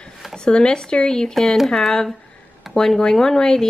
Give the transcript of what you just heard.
So the mister, you can have one going one way, the